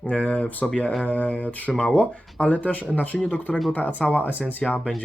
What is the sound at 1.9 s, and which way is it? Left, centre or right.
Speech, left.